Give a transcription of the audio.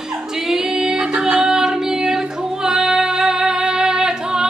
Di dormir queta.